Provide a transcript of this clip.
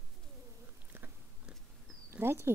Да,